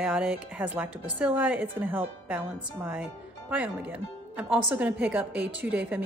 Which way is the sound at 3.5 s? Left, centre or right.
Centre.